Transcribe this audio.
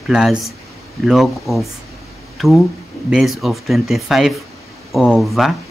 Plus log of 2 base of 25 over.